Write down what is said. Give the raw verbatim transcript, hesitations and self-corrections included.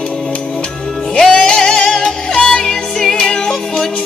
Yeah, I'm crazy for.